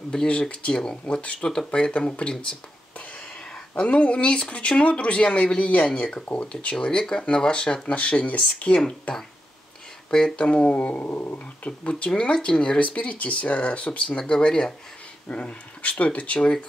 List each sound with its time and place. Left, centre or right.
0.1 s speech: left
3.7 s speech: left
5.9 s speech: left
10.3 s speech: left
11.1 s speech: left
12.7 s speech: left
14.1 s speech: centre
15.2 s speech: left